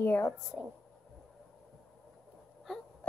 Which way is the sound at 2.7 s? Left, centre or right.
Centre.